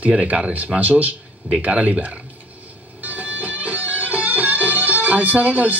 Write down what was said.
De cara als masos de cara a l'hivern. Al so de.